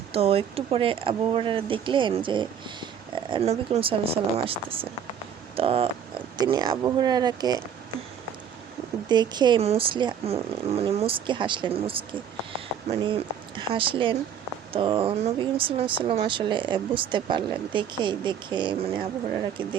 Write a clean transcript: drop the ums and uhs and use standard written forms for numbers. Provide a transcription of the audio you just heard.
তো একটু পরে আবু হুরায়রা দেখলেন যে নবী করিম সাল্লাল্লাহু আলাইহি সাল্লাম আসতেছেন। তো তিনি আবু হুরায়রাকে দেখে মুসকি হাসলেন, মুসকি মানে হাসলেন। তো নবী করিম সাল্লাল্লাহু আলাইহি সাল্লাম আসলে বুঝতে পারলেন দেখে মানে আবু হুরায়রাকে।